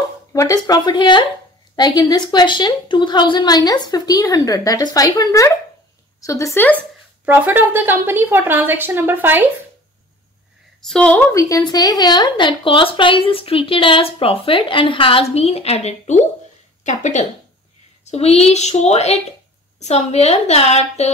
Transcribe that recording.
What is profit here? Like in this question, 2000 minus 1500, that is 500. So this is profit of the company for transaction number 5. So we can say here that cost price is treated as profit and has been added to capital. So we show it somewhere that